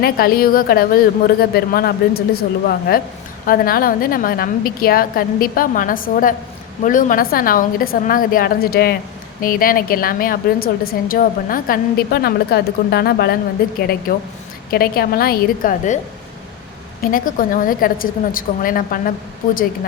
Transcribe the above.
ஏன்னா கலியுக கடவுள் முருகப்பெருமான் அப்படின்னு சொல்லி சொல்லுவாங்க. அதனால் வந்து நம்ம நம்பிக்கையாக கண்டிப்பாக மனசோட முழு மனசாக நான் உங்ககிட்ட சரணாகதி அடைஞ்சிட்டேன், நீ தான் எனக்கு எல்லாமே அப்படின்னு சொல்லிட்டு செஞ்சோம் அப்படின்னா கண்டிப்பாக நம்மளுக்கு அதுக்குண்டான பலன் வந்து கிடைக்கும். கிடைக்காமலாம் இருக்காது. எனக்கு கொஞ்சம் கொஞ்சம் கிடச்சிருக்குன்னு வச்சுக்கோங்களேன் நான் பண்ண பூஜைக்கு.